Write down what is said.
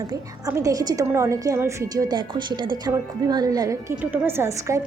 আমি দেখেছি তোমরা অনেকেই আমার ভিডিও দেখো, সেটা দেখে আমার খুবই ভালো লাগে, কিন্তু তোমরা সাবস্ক্রাইব